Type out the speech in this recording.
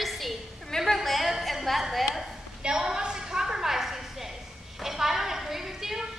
Remember live and let live? No one wants to compromise these days. If I don't agree with you,